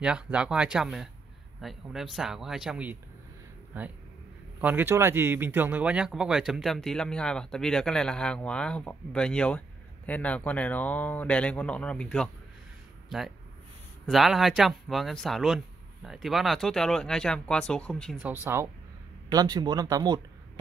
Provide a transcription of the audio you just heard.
Nhá, giá có 200 này. Đấy, hôm nay em xả có 200.000. Đấy. Còn cái chỗ này thì bình thường thôi các bác nhá, các bác về chấm tem tí 52 vào, tại vì là cái này là hàng hóa về nhiều ấy. Thế nên là con này nó đè lên con nọ nó là bình thường. Đấy. Giá là 200, vâng em xả luôn. Đấy, thì bác nào chốt thì alo lại ngay cho em qua số 0966 594 581.